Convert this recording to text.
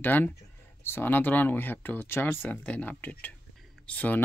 Done. So another one we have to charge and then update. So.